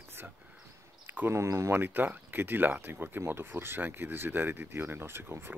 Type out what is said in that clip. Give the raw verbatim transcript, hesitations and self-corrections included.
Con un'umanità che dilata in qualche modo forse anche i desideri di Dio nei nostri confronti.